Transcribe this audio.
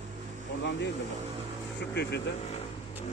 Oradan değil de bak. Şu köşede.